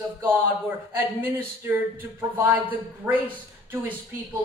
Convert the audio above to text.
Of God were administered to provide the grace to his people.